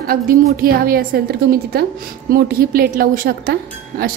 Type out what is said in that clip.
अगदी मोठी हवी असेल तर तुम्ही तिथं मोठीही प्लेट लावू शकता. अशा.